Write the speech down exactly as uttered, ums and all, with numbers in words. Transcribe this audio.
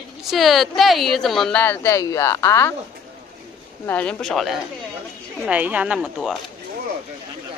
这带鱼怎么卖的？带鱼啊？啊？买人不少嘞，买一下那么多。